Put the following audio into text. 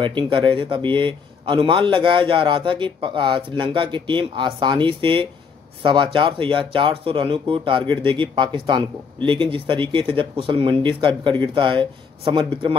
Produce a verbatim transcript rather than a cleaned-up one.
Batting कर रहे थे तब ये अनुमान लगाया जा रहा था कि श्रीलंका की टीम आसानी से सवा चार सौ या चार सौ रनों को टारगेट देगी पाकिस्तान को। लेकिन जिस तरीके से जब कुशल मेंडिस का विकेट गिरता है, समर विक्रमा।